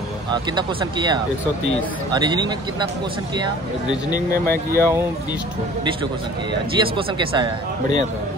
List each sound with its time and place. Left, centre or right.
0.3 s speech: centre
4.3 s speech: centre
6.8 s speech: centre